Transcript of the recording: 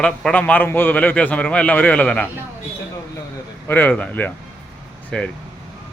படம் மாறும்போது விலை வித்தியாசம் வருமா? எல்லாம் ஒரே விலை தானே? ஒரே விலை தான் இல்லையா? சரி.